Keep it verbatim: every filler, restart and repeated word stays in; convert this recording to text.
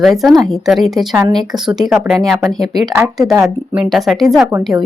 नाही. तर इथे छान एक सुती कपड्याने आपण हे पीठ आठ ते दहा मिनिटासाठी झाकून ठेवूया.